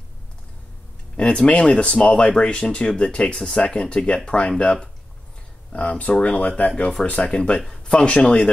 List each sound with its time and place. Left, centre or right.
1.1 s speech: left
3.3 s speech: centre
3.6 s speech: left
7.2 s speech: centre